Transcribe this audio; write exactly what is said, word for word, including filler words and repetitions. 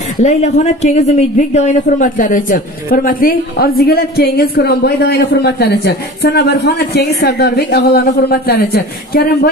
Laylaxon akangiz Umidbek doyini hurmatlari uchun, hurmatli Orzugul akangiz Quronboy doyini hurmatlari uchun, Sanobarxon akangiz Sardorbek og'alarni hurmatlari uchun, Karimboy.